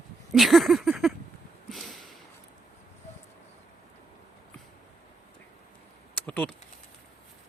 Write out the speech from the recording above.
Отут.